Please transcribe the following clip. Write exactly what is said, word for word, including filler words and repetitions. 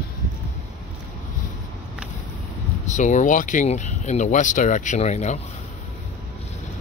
So we're walking in the west direction right now.